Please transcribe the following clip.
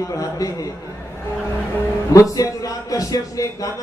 बढ़ाते हैं। मुझसे अनुराग कश्यप ने गाना।